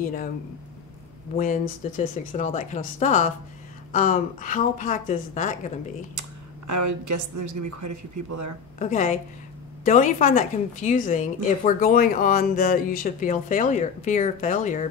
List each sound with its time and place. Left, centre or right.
0.0 s speech: left
1.3 s speech: left
6.7 s a woman's voice: right
8.7 s speech: left